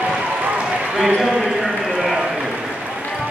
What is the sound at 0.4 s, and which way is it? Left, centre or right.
Run, right.